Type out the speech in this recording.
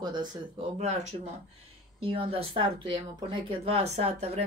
Da se oblačimo i onda startujemo po neke 2 sata vremena.